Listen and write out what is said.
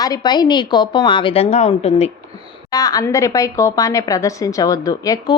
వారిపై నీ కోపం ఆ విధంగా ఉంటుంది. అందరిపై కోపాన్ని ప్రదర్శించవద్దు. ఎక్కువ.